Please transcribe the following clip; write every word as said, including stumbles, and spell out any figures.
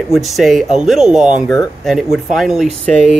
It would say a little longer, and it would finally say